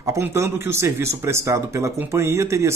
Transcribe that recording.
Apontando que o serviço prestado pela companhia teria